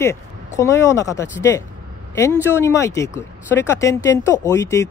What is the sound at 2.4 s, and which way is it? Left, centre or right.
Speech, centre.